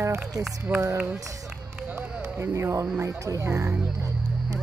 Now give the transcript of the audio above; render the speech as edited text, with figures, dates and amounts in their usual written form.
Of this world in your almighty hand.